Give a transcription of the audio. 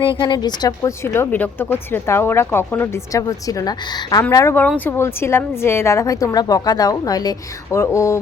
এখানে ডিস্টার্ব করছিল, বিরক্ত করছিল, তাও ওরা কখনো ডিস্টার্ব হচ্ছিল না। আমরা আরও বরঞ্চ বলছিলাম যে দাদাভাই তোমরা বকা দাও, নইলে ও।